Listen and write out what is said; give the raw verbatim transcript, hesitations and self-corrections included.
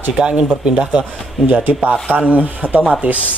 Jika ingin berpindah ke menjadi pakan otomatis.